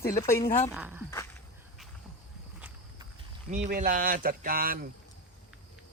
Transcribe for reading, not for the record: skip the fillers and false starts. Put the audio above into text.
ศิลปินครับ จ้ะ มีเวลาจัดการ